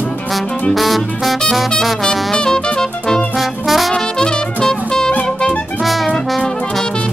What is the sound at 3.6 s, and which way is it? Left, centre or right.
Trumpet, centre.